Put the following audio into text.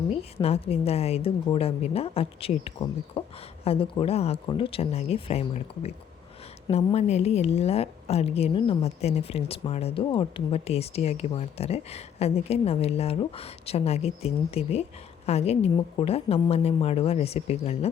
4ರಿಂದ 5 ಗೋಡಂಬಿನ ಹಚ್ಚಿ ಇಟ್ಕೊಬೇಕು. ಅದು ಕೂಡ ಹಾಕ್ಕೊಂಡು ಚೆನ್ನಾಗಿ ಫ್ರೈ ಮಾಡ್ಕೋಬೇಕು. ನಮ್ಮ ಮನೇಲಿ ಎಲ್ಲ ಅಡುಗೆನೂ ನಮ್ಮ ಅತ್ತೆನೇ ಫ್ರೆಂಡ್ಸ್ ಮಾಡೋದು. ಅವ್ರು ತುಂಬ ಟೇಸ್ಟಿಯಾಗಿ ಮಾಡ್ತಾರೆ. ಅದಕ್ಕೆ ನಾವೆಲ್ಲರೂ ಚೆನ್ನಾಗಿ ತಿಂತೀವಿ. ಹಾಗೆ ನಿಮಗೆ ಕೂಡ ನಮ್ಮನೆ ಮಾಡುವ ರೆಸಿಪಿಗಳನ್ನ.